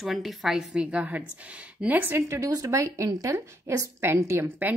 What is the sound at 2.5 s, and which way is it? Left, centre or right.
A woman's voice, right.